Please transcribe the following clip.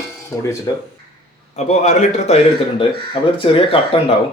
മൂടി വെച്ചിട്ട്. അപ്പോൾ 1/2 ലിറ്റർ തൈര് എടുത്തിട്ടുണ്ട്. അപ്പോൾ ഒരു ചെറിയ കട്ട ഉണ്ടാവും.